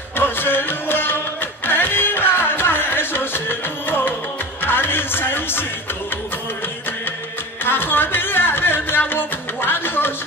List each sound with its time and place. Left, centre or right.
0.2 s music: left
7.6 s music: left